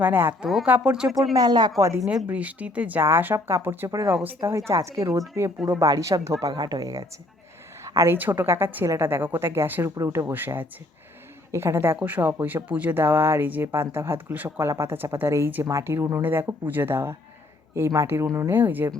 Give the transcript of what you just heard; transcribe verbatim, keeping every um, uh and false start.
মানে এত কাপড় চোপড় মেলা, কদিনের বৃষ্টিতে যা সব কাপড় চোপড়ের অবস্থা হয়েছে, আজকে রোদ পেয়ে পুরো বাড়ি সব ধোপাঘাট হয়ে গেছে। আর এই ছোটো কাকার ছেলেটা দেখো কোথায় গ্যাসের উপরে উঠে বসে আছে। এখানে দেখো সব ওই সব পুজো দেওয়া, আর এই যে পান্তা ভাতগুলো সব কলা পাতা চাপা দেওয়া, আর এই যে মাটির উনুনে দেখো পুজো দেওয়া, এই মাটির উনুনে ওই যে।